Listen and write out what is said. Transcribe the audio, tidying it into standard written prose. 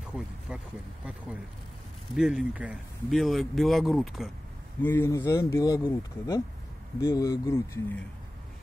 Подходит, подходит, подходит. Беленькая, белая, белогрудка. Мы ее назовем белогрудка, да? Белая грудь у нее.